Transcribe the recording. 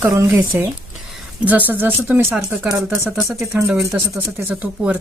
करून घ्यायचंय. जसं जसं तुम्ही सारखं कराल तसं तसं ते थंड होईल, तसं तसं त्याचं तूप वर.